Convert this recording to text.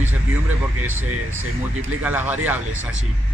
Incertidumbre porque se multiplican las variables allí.